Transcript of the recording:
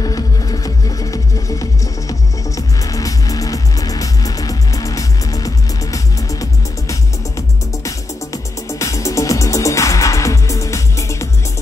(no speech)